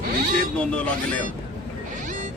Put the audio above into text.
निषेध नोंदवला गेला.